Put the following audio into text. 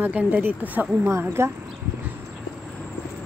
Maganda dito sa umaga.